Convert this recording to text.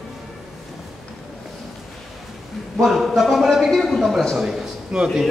Bueno, tapamos la piquera y juntamos las abejas. No.